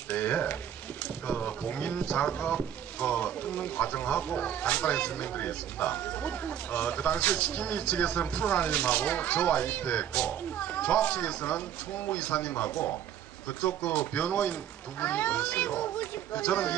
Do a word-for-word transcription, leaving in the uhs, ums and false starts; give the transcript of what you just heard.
때에 그 봉인 작업 그 뜯는 과정하고 간단하게 설명드리겠습니다. 어, 그 당시에 지킴이 측에서는 푸른하늘님하고 저와 입회했고, 조합 측에서는 총무이사님하고 그쪽 그 변호인 두 분이 오셨어요. 저는 이